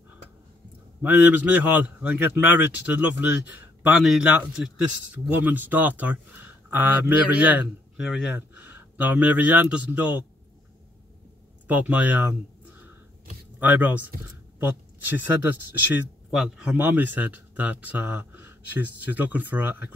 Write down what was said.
My name is Micheál and I'm getting married to the lovely Bonnie, this woman's daughter, Marianne. Marianne. Now Marianne doesn't know about my eyebrows, but she said that her mommy said that she's looking for a